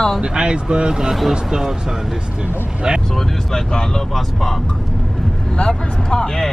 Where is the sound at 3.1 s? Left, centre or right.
Centre.